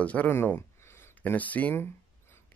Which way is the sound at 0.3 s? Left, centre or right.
Left.